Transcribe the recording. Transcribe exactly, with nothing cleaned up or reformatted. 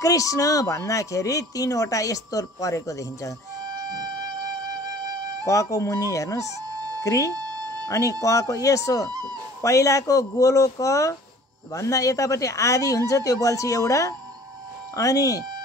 कृष्ण भन्दाखेरि तीनवटा यस्तो परेको देखिन्छ। क को मुनि हेर्नुहोस् क्री, अनि क को यसो पहिलाको गोलो क भन्दा यतापट्टि आधी हुन्छ त्यो बल्छी एउटा, अनि।